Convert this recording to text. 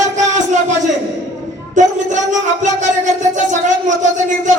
काय असला पाहिजे? तर मित्रांनो, आपल्या कार्यकर्त्याचा सगळ्यात महत्वाचा निर्धार.